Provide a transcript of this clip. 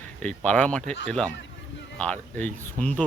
এই পাড়ার মাঠে এলাম আর এই সুন্দর।